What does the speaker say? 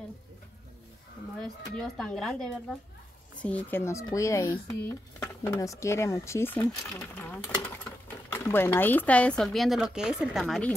Como es Dios tan grande, ¿verdad? Sí, que nos cuida y nos quiere muchísimo. Ajá. Bueno, ahí está disolviendo lo que es el tamarindo.